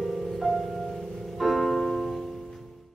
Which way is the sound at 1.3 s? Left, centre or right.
Centre.